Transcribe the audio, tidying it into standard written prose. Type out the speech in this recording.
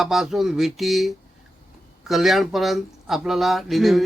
पासून विटी, कल्याणपर्यंत आपल्याला डिलिव्हरी.